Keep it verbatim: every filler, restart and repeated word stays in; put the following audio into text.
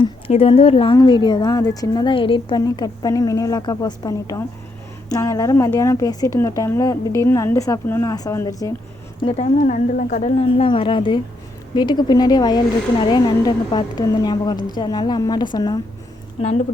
இது வந்து ஒரு லாங் வீடியோ தான். அது சின்னதாக எடிட் பண்ணி கட் பண்ணி மினி விலாக்காக போஸ்ட் பண்ணிட்டோம். நாங்கள் எல்லோரும் மத்தியானம் பேசிகிட்டு இருந்த டைமில் திடீர்னு நண்டு சாப்பிட்ணுன்னு ஆசை வந்துருச்சு. இந்த டைமில் நண்டுலாம் கடல் நண்டுலாம் வராது. வீட்டுக்கு பின்னாடியே வயல் இருக்குது. நிறையா நண்டு அங்கே பார்த்துட்டு வந்த ஞாபகம் இருந்துச்சு. அதனால அம்மாட்ட சொன்னோம் நண்டு.